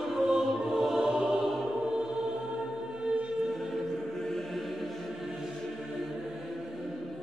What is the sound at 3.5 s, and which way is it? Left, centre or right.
Choir, centre.